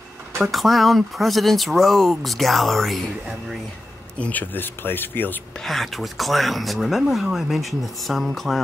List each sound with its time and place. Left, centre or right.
0.4 s speech: centre
4.2 s speech: left
5.7 s speech: centre